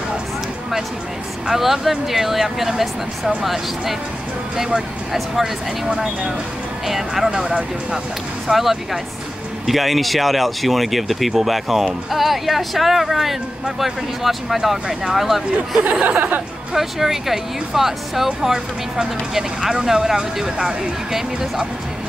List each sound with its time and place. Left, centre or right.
1.5 s speech: centre
5.1 s speech: centre
6.9 s speech: centre
7.2 s speech: centre
8.5 s speech: centre
15.8 s speech: right
16.7 s speech: centre